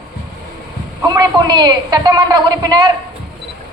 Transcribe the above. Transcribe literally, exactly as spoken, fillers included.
கும்மிடிப்பூண்டி சட்டமன்ற உறுப்பினர்.